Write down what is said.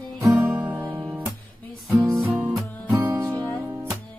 Grave. We see some.